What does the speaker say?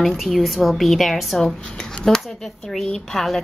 To use will be there. So those are the three palettes.